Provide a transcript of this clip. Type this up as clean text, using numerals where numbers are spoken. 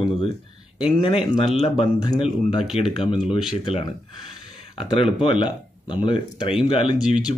പോകുന്നത് എങ്ങനെ നല്ല ബന്ധങ്ങൾ ഉണ്ടാക്കിയെടുക്കാം എന്നുള്ള വിഷയത്തിലാണ്. അത്ര എളുപ്പമല്ല. നമ്മൾ ഇത്രയും കാലം ജീവിച്ചു.